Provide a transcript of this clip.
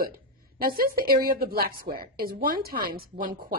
Good. Now, since the area of the black square is 1 times 1